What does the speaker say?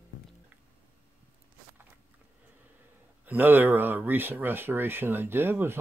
Another recent restoration I did was